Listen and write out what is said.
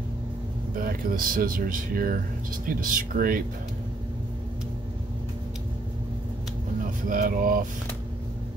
Back of the scissors here. Just need to scrape enough of that off.